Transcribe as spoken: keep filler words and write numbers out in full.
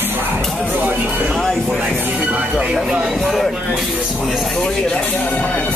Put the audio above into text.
Go ahead, I got mine.